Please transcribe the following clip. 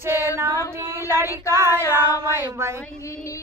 से नौठी लड़का आवे बहिनी।